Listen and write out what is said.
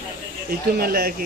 Itu melek.